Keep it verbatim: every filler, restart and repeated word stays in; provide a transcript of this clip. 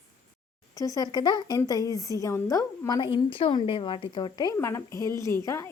చూసారు కదా ఎంత ఈజీగా ఉందో. మన ఇంట్లో ఉండే వాటితోటే మనం హెల్తీగా.